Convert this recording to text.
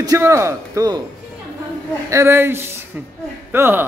집어넣어. 두. 에라이씨. 더.